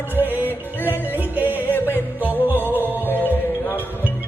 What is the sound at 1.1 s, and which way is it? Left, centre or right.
Music, right.